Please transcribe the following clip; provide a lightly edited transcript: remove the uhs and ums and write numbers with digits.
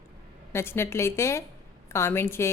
నచ్చినట్లయితే కామెంట్ చేయండి.